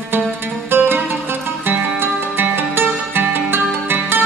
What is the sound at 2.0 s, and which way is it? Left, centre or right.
Music, right.